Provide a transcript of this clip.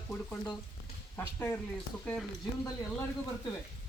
ಕೂಡಿಕೊಂಡು ಕಷ್ಟ ಇರಲಿ, ಸುಖ ಇರಲಿ, ಜೀವನದಲ್ಲಿ ಎಲ್ಲರಿಗೂ ಬರ್ತಿವೆ.